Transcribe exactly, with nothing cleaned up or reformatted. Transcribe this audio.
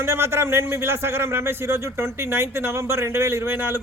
వందే మాతరం. నేను మీ విలాసాగరం రమేష్. ఈరోజు twenty ninth November రెండు వేల ఇరవై నాలుగు.